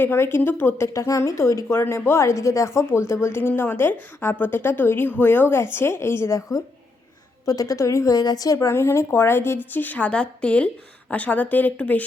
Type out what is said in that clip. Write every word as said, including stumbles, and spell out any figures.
এভাবে কিন্তু প্রত্যেকটাকে আমি তৈরি করে নেব। আর এদিকে দেখো বলতে বলতে কিন্তু আমাদের প্রত্যেকটা তৈরি হয়েও গেছে। এই যে দেখো প্রত্যেকটা তৈরি হয়ে গেছে। এরপর আমি এখানে কড়াই দিয়ে দিচ্ছি সাদা তেল, আর সাদা তেল একটু বেশি।